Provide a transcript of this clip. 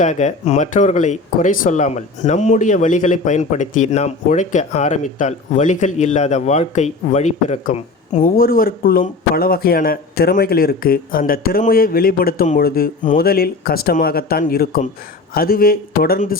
மற்றவர்களை குறை சொல்லாமல் நம்முடைய வழிகளை பயன்படுத்தி நாம் உழைக்க ஆரம்பித்தால் வழிகள் இல்லாத வாழ்க்கை வழி பிறக்கும். ஒவ்வொருவருக்குள்ளும் பல வகையான திறமைகள் இருக்குது. அந்த திறமையை வெளிப்படுத்தும் பொழுது முதலில் கஷ்டமாகத்தான் இருக்கும். அதுவே தொடர்ந்து.